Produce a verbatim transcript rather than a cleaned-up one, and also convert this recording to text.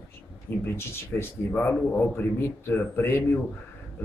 Implicit și festivalul, au primit premiul.